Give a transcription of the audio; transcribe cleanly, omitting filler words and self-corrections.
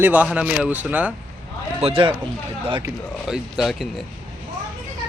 వాహనం మీద కూర్చున్నా. బొజ్జ ఇది దాకింది, ఇది దాకింది.